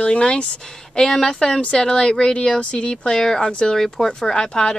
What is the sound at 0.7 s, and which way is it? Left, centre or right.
A woman's voice, centre.